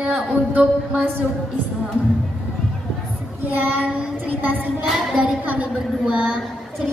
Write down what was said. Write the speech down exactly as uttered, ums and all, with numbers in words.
Untuk masuk Islam. Sekian cerita singkat dari kami berdua.